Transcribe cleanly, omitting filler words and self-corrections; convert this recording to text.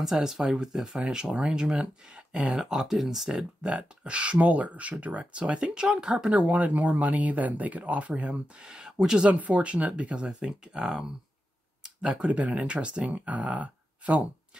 Unsatisfied with the financial arrangement and opted instead that Schmoller should direct. So I think John Carpenter wanted more money than they could offer him, which is unfortunate because I think that could have been an interesting film.